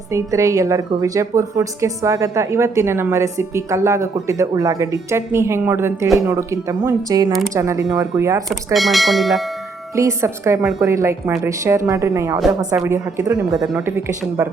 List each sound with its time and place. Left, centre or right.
0.1 s a woman's voice: centre
8.4 s speech: centre
9.9 s a woman's voice: centre